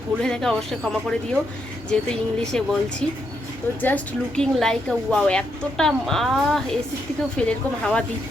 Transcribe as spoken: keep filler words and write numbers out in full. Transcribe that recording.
ভুল হয়ে থাকে অবশ্যই ক্ষমা করে দিও, যেহেতু ইংলিশে বলছি। তো just looking like a wow, এতটা মা এসির থেকেও ফেল, এরকম হাওয়া দিচ্ছে।